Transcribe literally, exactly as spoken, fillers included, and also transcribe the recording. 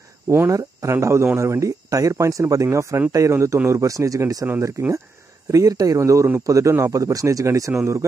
Owner ரெண்டாவது owner வண்டி. Tyre பாயிண்ட்ஸ்னு பார்த்தீங்கன்னா ஃப்ரண்ட் டயர் வந்து தொண்ணூறு பர்சன்டேஜ் கண்டிஷன் வந்திருக்குங்க. ரியர் டயர் வந்து ஒரு முப்பது டு நாற்பது பர்சன்டேஜ் கண்டிஷன் வந்துருக்கும்.